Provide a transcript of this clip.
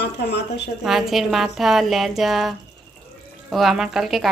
মাথার সাথে মাছের মাথা, লেজা। ও আমার কালকে।